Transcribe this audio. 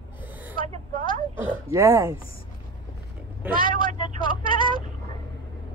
By the bus? Yes. By where the trophy is?